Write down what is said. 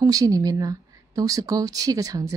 空隙里面呢都是钩7个肠子。